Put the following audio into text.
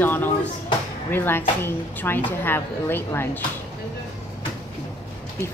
McDonald's, relaxing, trying to have late lunch.